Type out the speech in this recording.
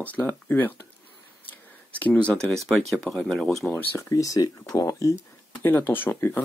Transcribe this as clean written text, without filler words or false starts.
Sens-là UR2. Ce qui ne nous intéresse pas et qui apparaît malheureusement dans le circuit, c'est le courant I et la tension U1.